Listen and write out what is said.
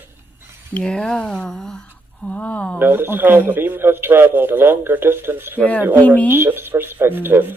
Yeah. Wow. Notice how the beam has traveled a longer distance from the orange ship's perspective.